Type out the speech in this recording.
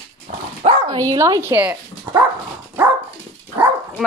Oh, you like it?